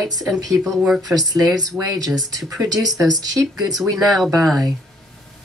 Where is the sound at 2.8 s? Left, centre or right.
Right.